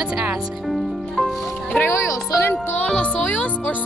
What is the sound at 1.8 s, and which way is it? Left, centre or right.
Music, left.